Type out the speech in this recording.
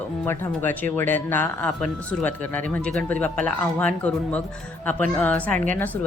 मठामुगाचे वड्यांना आपण सुरुवात करणार आहे. म्हणजे गणपती बाप्पाला आव्हान करून मग आपण सांडग्यांना सुरुवात.